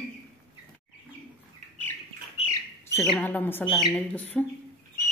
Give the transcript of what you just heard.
بصوا يا جماعة، اللهم صل على النبي. بصوا.